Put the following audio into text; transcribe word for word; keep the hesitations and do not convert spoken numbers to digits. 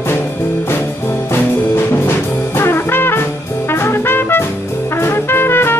(no speech)